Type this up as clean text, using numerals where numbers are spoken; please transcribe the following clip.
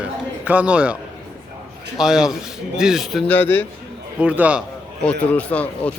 Kanoya ayaq diz üstündədir. Burada oturursan.